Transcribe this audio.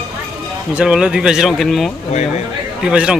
Mijal walo 2 bajirang ong·gen mo? 2 bajirang.